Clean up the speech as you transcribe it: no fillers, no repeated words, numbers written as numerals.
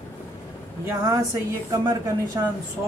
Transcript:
यहाँ से ये कमर का निशान 100।